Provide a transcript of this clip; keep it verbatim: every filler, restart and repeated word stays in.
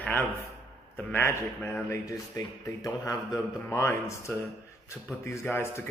Have the magic, man. They just they, they don't have the, the minds to, to put these guys together.